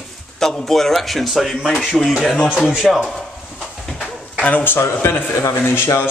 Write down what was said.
Double boiler action, so you make sure you get a nice warm shower. And also a benefit of having these showers.